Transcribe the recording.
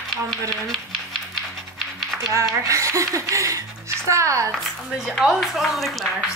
Anderen klaar staat. Omdat je altijd voor anderen klaar.